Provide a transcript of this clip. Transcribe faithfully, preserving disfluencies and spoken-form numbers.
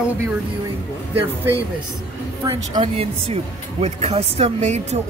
I will be reviewing their famous French onion soup with custom made to